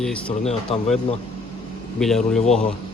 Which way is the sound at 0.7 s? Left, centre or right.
Centre.